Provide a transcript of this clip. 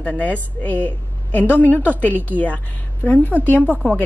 ¿Entendés? En 2 minutos te liquida. Pero al mismo tiempo es como que